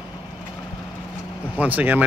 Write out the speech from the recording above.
Once again, my